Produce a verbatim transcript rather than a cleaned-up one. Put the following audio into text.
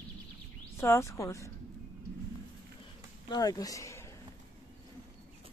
S-a ascuns. N-ai găsit.